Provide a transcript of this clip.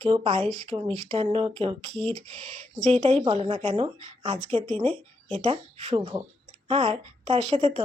কেউ পায়েস, কেউ মিষ্টান্ন, কেউ ক্ষীর, যেটাই বলো না কেন, আজকের দিনে এটা শুভ। আর তার সাথে তো।